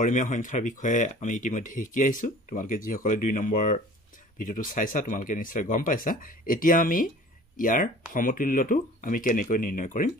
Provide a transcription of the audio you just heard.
পৰিমেয় সংখ্যাৰ বিষয়ে আমি ইতিমধ্যে শিকি আহিছোঁ। তোমালোকে যিসকলে 2 নম্বৰ ভিডিঅ'টো চাইছা, তোমালোকে নিশ্চয় গম পাইছা। এতিয়া আমি ইয়াৰ সমতুল্যটো আমি কেনেকৈ নিৰ্ণয় কৰিম।